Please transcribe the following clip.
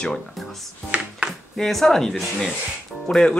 様になってます。でさらにですね、これ